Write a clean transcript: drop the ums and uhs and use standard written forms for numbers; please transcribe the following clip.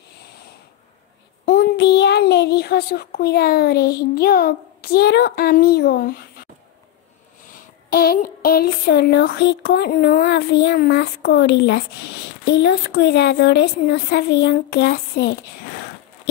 Un día le dijo a sus cuidadores: "Yo quiero amigos". En el zoológico no había más gorilas y los cuidadores no sabían qué hacer.